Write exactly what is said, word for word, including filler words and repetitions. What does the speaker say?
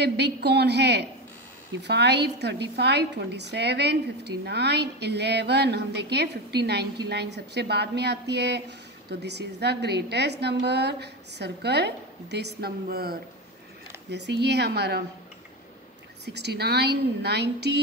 Big कौन है? ये five, thirty five, twenty seven, fifty nine, eleven. हम देखें फिफ्टी नाइन की लाइन सबसे बाद में आती है, तो this is the greatest number, circle this number. जैसे ये है हमारा sixty nine, ninety.